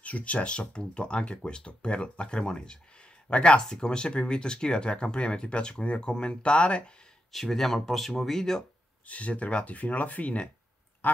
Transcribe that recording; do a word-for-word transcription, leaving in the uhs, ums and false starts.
Successo appunto anche questo per la Cremonese. Ragazzi, come sempre vi invito a iscrivervi alla campanella, metti piace, condividere, commentare. Ci vediamo al prossimo video. Se siete arrivati fino alla fine.